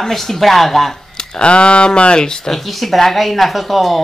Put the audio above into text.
Πάμε στην Πράγα. Α, μάλιστα. Εκεί στην Πράγα είναι αυτό το.